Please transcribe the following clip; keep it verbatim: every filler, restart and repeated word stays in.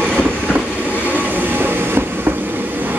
(no speech)